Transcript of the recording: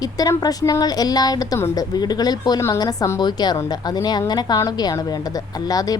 ഇത്തരം പ്രശ്നങ്ങൾ എല്ലായിടത്തുമുണ്ട്. വീടുകളിൽ പോലും അങ്ങനെ സംഭവിക്കാറുണ്ട്. അതിനെ അങ്ങനെ കാണുകയാണ് വേണ്ടത്. അല്ലാതെ.